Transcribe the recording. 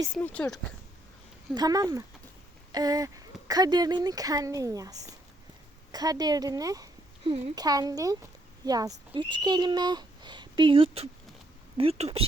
İsmi Türk. Tamam mı? Kaderini kendin yaz. Kaderini kendin yaz. Üç kelime. Bir YouTube.